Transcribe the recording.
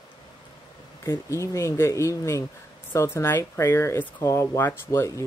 Good evening, good evening. So tonight prayer is called Watch What You